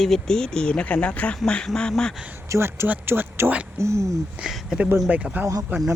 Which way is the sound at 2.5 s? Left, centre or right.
Right.